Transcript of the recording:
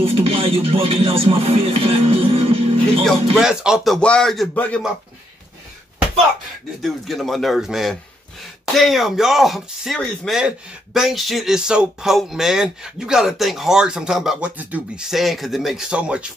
Off the wire, bugging out's my fear factor. Keep your threats off the wire, you're bugging my... Fuck! This dude's getting on my nerves, man. Damn, y'all. I'm serious, man. Bank shit is so potent, man. You gotta think hard sometimes about what this dude be saying because it makes so much